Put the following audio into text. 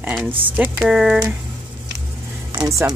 And sticker. And some